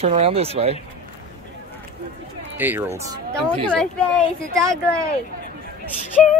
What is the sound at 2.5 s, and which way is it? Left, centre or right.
Speech, centre.